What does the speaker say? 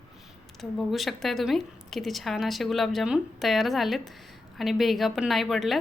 तर बघू शकताय तुम्ही किती छान असे गुलाबजामुन तयार झालेत आणि भेगा पण नाही पडल्यात.